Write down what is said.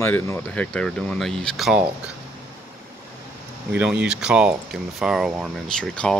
I didn't know what the heck they were doing. They used caulk. We don't use caulk in the fire alarm industry. Caulk